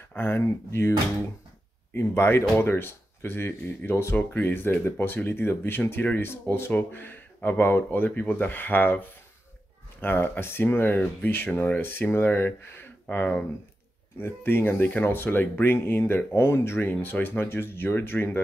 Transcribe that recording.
And you invite others, because it also creates the possibility that Vision Theater is also about other people that have a similar vision or a similar thing, and they can also like bring in their own dream. So it's not just your dream.